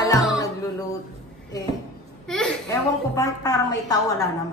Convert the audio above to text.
Lang nagluluto. Eh. Ewan ko ba, parang may tao, wala naman.